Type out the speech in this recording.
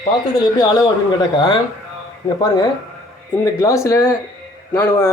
பாத்திரத்தில் எப்படி அளவு அப்படின்னு கேட்டாக்கா, இங்கே பாருங்கள், இந்த கிளாஸில் நான்.